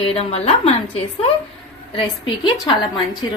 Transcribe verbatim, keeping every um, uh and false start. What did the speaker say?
వేయడం వల్ల మనం చేసే రెసిపీకి చాలా మంచి.